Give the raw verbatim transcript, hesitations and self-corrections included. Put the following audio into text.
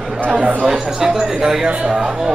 あ、じゃあこれ写真撮っていただけますか？